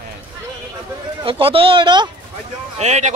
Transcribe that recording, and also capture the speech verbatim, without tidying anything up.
কত এটা? এটা।